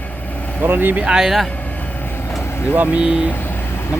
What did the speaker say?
กรณีมีไอนะ หรือว่ามีน้ำ